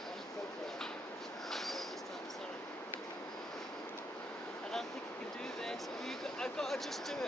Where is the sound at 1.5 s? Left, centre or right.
Centre.